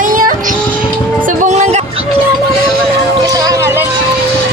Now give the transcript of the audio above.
Subong lang.